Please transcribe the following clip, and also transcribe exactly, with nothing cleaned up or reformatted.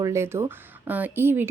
ಒಳ್ಳೆಯದು. ಈ ವಿಡಿಯೋ.